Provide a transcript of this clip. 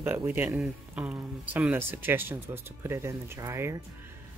But we didn't, some of the suggestions was to put it in the dryer.